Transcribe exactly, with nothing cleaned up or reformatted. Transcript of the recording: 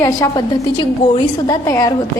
अशा पद्धतीची गोळीसुद्धा तयार होते.